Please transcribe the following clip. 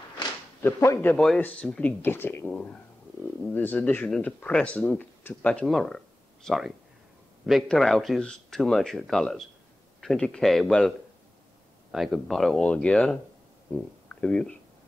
The point, dear boy, is simply getting this edition into press by tomorrow. Sorry. Vector out is too much dollars. 20K, well, I could borrow all the gear. Of use.